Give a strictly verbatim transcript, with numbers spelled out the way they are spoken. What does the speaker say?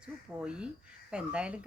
പോയി. അപ്പം എന്തായാലും.